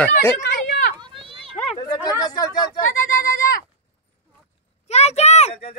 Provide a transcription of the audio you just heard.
चल चल चल चल चल। चल।